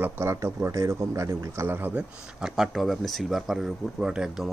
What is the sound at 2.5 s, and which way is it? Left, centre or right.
Speech, centre.